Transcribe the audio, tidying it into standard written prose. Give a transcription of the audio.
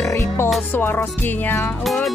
Triple Swarovski-nya.